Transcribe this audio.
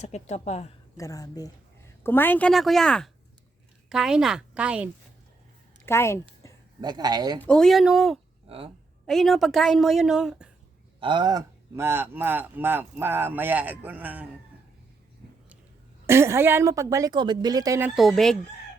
Sakit ka pa. Grabe. Kumain ka na, kuya. Kain na. Kain. Kain. Nakain? Oh, yun oh. Oh. Ayun oh, pagkain mo yun oh. Ah, maya ko na. Hayaan mo pagbalik ko, magbili tayo ng tubig.